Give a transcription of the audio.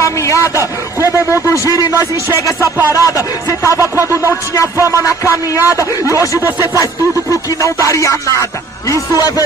Caminhada, como o mundo gira e nós enxerga essa parada. Cê tava quando não tinha fama na caminhada, e hoje você faz tudo pro que não daria nada. Isso é verdade.